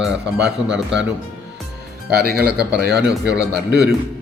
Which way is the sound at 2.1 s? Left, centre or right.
Right.